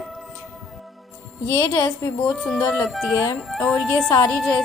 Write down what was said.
ये ड्रेस भी बहुत सुंदर लगती है और ये सारी ड्रेस।